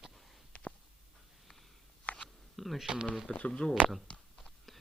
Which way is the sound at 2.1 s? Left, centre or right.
Left.